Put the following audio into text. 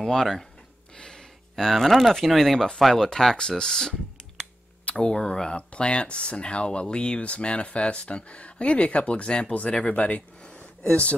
Water. I don't know if you know anything about phyllotaxis or plants and how leaves manifest, and I'll give you a couple examples that everybody is